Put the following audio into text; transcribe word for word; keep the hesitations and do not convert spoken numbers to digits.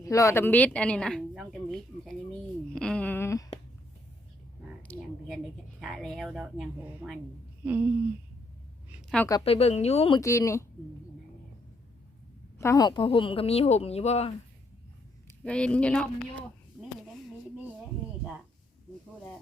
รอตำบิดอันนี้นะ ลองจำบิดมันจะได้มี อืม มายังเพียนได้ชะแล้วดอกยังโหมัน อืมเฮากลับไปเบิ่งอยู่เมื่อกี้นี่ อืมนั่นแหละ ผ้าหอกผ้าห่มก็มีห่มอยู่บ่ก็เห็นอยู่เนาะ มีนะมีมีมีกะมีผู้ละ